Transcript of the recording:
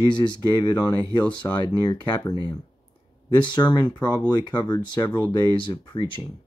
Jesus gave it on a hillside near Capernaum. This sermon probably covered several days of preaching.